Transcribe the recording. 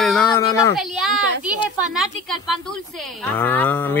No, no, no. Pelear, dije fanática al pan dulce. Ah,